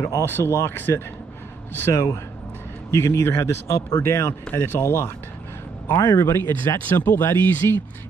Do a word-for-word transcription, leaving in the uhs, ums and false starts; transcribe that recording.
It also locks it so you can either have this up or down, and it's all locked. All right, everybody, it's that simple, that easy.